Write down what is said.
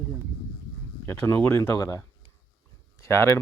ఎట్లా నువ్వు కూడా తింటావు కదా. చారు.